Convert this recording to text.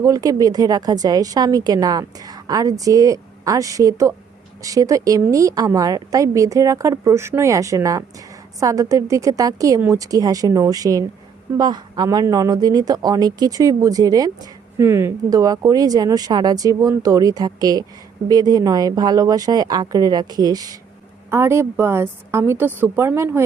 পাগলকে বেঁধে রাখা যায়, স্বামীকে না। আর সে তো এমনিই আমার, তাই বেঁধে রাখার প্রশ্নই আসে না। সাদাতের দিকে তাকিয়ে মুচকি হাসে নৌশিন। বাহ, আমার ননদিনী তো অনেক কিছুই বুঝে রে। দোয়া করি যেন সারা জীবন তোরই থাকে, বেঁধে নয়, ভালোবাসায় আঁকড়ে রাখিস। আরে বাস, আমি তো সুপারম্যান হয়ে।